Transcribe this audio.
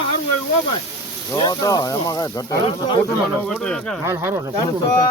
જો તો એમાં કઈ ઘટે. માલ સારો છે. 300.